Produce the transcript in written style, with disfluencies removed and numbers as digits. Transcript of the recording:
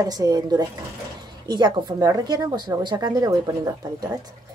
Que se endurezca. Y ya conforme lo requieran, pues se lo voy sacando y le voy poniendo los palitos estos.